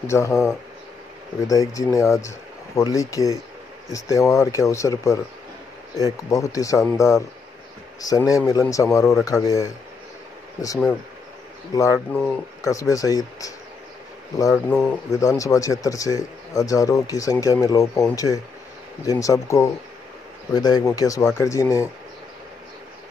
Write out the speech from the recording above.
जहां विधायक जी ने आज होली के इस त्यौहार के अवसर पर एक बहुत ही शानदार स्नेह मिलन समारोह रखा गया है, जिसमें लाडनूं कस्बे सहित लाडनूं विधानसभा क्षेत्र से हजारों की संख्या में लोग पहुंचे, जिन सबको विधायक मुकेश भाकर जी ने।